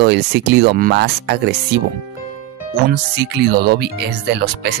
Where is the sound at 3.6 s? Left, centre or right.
Right.